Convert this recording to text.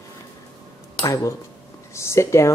I will sit down.